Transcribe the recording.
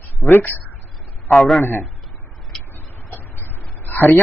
वृक्ष आवरण है।